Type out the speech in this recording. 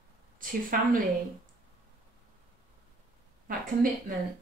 to family, that commitment.